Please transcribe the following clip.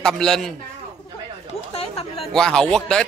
Tâm linh. Quốc tế tâm linh. Hoa hậu quốc tế.